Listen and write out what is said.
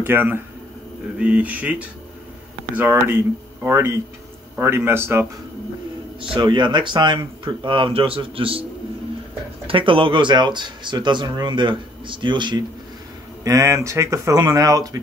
Again, the sheet is already messed up. So yeah, next time, Joseph, just take the logos out so it doesn't ruin the steel sheet, and take the filament out.